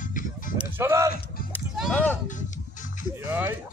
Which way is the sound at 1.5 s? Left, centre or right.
Centre.